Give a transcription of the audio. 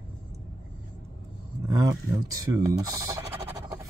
Nope, no twos.